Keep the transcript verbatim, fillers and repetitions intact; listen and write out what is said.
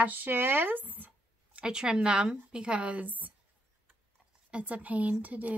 Lashes. I trim them because it's a pain to do.